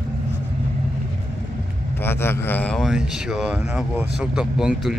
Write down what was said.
바다가 시원하고 속도 뻥 뚫.